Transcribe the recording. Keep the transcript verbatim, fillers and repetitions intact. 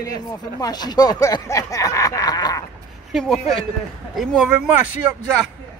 He want to mash you up. He want to, he want to mash you up, Jah.